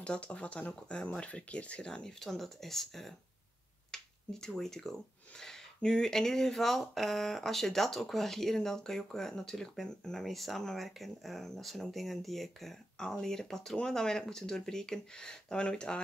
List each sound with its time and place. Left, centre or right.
0.0 s speech: left
2.1 s speech: centre
3.9 s a sound: centre
4.5 s speech: centre
10.2 s speech: centre
12.9 s speech: centre